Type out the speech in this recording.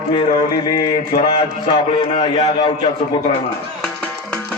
मिरवलेली स्वराज साबळेनं या गावच्या सुपुत्रानं.